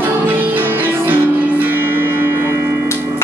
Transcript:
(no speech)